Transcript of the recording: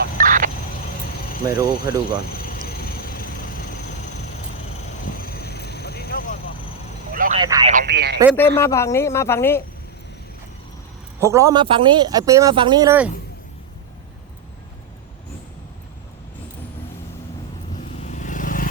ไม่รู้ค่อยดูก่อน แล้วใครถ่ายของพี่ให้ เปมเปมมาฝั่งนี้มาฝั่งนี้ หกล้อมาฝั่งนี้ไอ้เปมมาฝั่งนี้เลย